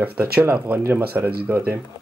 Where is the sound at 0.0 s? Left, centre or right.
Right.